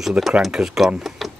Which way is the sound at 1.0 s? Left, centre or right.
Centre.